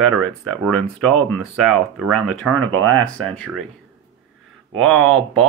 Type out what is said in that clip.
Confederates that were installed in the South around the turn of the last century were all